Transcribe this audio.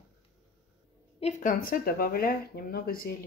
И в конце добавляю немного зелени.